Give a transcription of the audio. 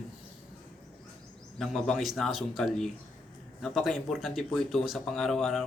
Ng mabangis na asong kalye. Napaka-importante po ito sa pang-araw-araw.